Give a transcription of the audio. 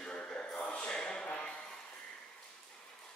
Right back up. Sure, no problem.